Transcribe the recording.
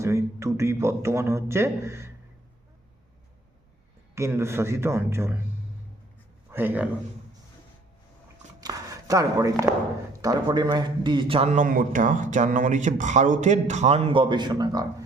দুটি বর্তমান হচ্ছে কেন্দ্রশাসিত অঞ্চল হয়ে গেল। তারপরে 4 নম্বরটা, 4 নম্বর হচ্ছে ভারতের ধান গবেষণাগার।